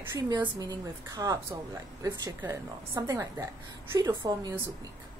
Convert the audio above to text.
3 meals meaning with carbs or like with chicken or something like that. 3 to 4 meals a week.